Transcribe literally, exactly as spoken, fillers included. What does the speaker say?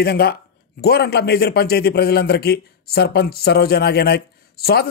విధంగా గోరంట్ల మేజర్ పంచాయతీ ప్రజలందరికీ సర్పంచ్ సరోజ నాగేనాయక్ స్వాతంత్ర.